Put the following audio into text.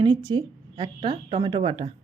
নিচ্ছি একটা টমেটো বাটা।